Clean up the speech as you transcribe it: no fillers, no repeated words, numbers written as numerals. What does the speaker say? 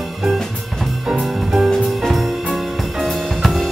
(no speech)